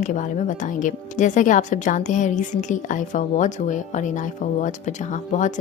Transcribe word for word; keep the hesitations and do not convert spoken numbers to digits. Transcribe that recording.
के बारे में बताएंगे। जैसा कि आप सब जानते हैं, recently IIFA awards हुए और इन आईफा अवार्ड्स पर जहां बहुत।